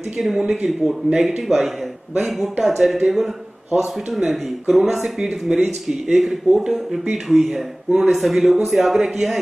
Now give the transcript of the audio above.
के नमूने की रिपोर्ट नेगेटिव आई है। वहीं भुट्टा चैरिटेबल हॉस्पिटल में भी कोरोना से पीड़ित मरीज की एक रिपोर्ट रिपीट हुई है। उन्होंने सभी लोगों से आग्रह किया है।